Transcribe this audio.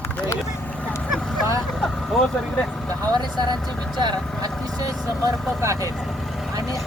हो सर, इकडे. गहावारे सरांचे विचार अतिशय समर्पक आहेत आणि.